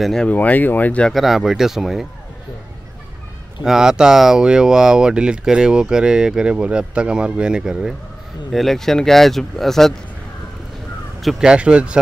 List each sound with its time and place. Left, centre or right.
0.0 s speech: centre
0.3 s speech: left
1.1 s speech: centre
3.6 s speech: centre
8.5 s speech: centre
11.3 s speech: centre